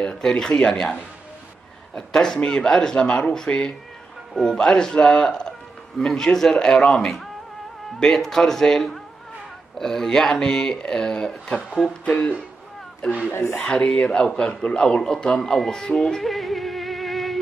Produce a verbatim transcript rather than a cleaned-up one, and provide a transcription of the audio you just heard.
تاريخيا يعني التسمية بأرزلة معروفة، وبأرزلة من جزر آرامي، بيت قرزل يعني كبكوبة الحرير أو أو القطن أو الصوف.